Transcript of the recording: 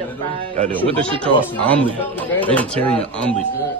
Goddamn, what that shit called? Omelet. Vegetarian omelet.